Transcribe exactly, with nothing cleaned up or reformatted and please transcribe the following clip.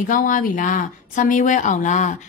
ကောင်းသွားပြီလား၊စာမေးပွဲအောင်လား။